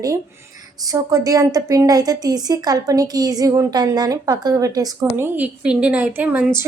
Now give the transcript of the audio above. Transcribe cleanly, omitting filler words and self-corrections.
So కొద్దిగా అంత పిండి అయితే తీసి కలపనీకి ఈజీగా ఉంటుందని పక్కకు పెట్టేసుకొని ఈ పిండిని అయితే మంచిగా.